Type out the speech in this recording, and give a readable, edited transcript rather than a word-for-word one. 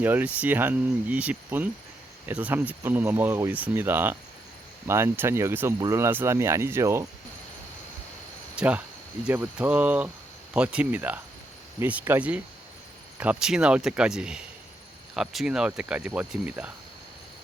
10시 한 20분에서 30분으로 넘어가고 있습니다. 만천이 여기서 물러날 사람이 아니죠. 자, 이제부터 버팁니다. 몇 시까지? 갑충이 나올 때까지, 갑충이 나올 때까지 버팁니다.